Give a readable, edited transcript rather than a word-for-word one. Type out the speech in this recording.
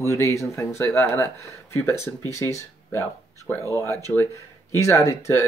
Blu-rays and things like that in it, a few bits and pieces. Well, it's quite a lot actually. He's added to it.